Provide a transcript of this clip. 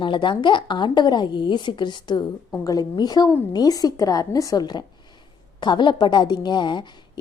அதனால தாங்க ஆண்டவராகிய இயேசு கிறிஸ்து உங்களை மிகவும் நேசிக்கிறார்னு சொல்கிறேன். கவலைப்படாதீங்க.